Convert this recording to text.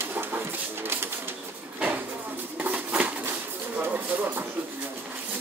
Хорош, хорош.